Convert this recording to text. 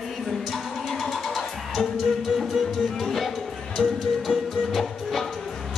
Even tell you.